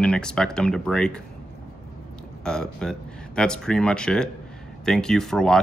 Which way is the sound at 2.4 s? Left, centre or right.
Centre.